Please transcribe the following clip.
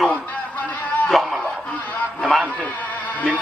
Ñëw jox ma loxo, ne ma ante.